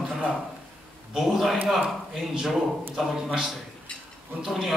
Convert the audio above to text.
から膨大な援助をいただきまして、本当に。